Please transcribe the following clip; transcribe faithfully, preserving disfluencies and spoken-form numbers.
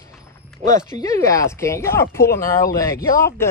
Lester, you guys can't. Y'all are pulling our leg. Y'all done.